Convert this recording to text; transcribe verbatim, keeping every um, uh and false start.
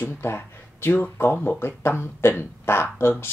Chúng ta chưa có một cái tâm tình tạ ơn.